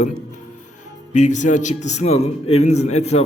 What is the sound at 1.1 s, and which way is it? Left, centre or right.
A man's voice, left.